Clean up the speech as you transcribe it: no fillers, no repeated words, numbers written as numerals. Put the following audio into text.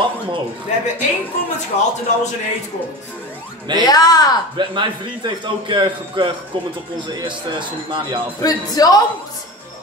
Omhoog. We hebben één comment gehad en dat was een hate comment. Nee, Ja! Mijn vriend heeft ook gecomment op onze eerste Sonic Mania aflevering. Bedankt!